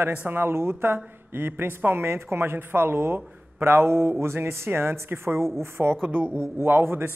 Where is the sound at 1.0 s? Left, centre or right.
Right.